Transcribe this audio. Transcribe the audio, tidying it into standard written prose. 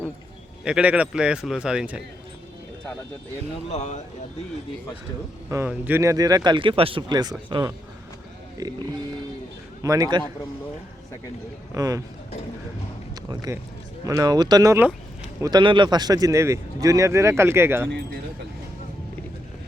ఎక్కడెక్కడ ప్లేస్లు సాధించాయి? చాలా చోట్ల. ఎన్నూరులో అది, ఇది ఫస్ట్. జూనియర్ తీరా కలికి ఫస్ట్ ప్లేస్. ఇది మణిక రామాపురంలో సెకండ్. ఓకే, మన ఉత్తనూరులో ఫస్ట్ వచ్చింది ఏవి? జూనియర్ తీరా కలికే కదా? జూనియర్ తీరా కలికి.